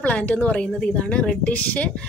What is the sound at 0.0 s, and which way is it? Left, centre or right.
A woman's voice, left.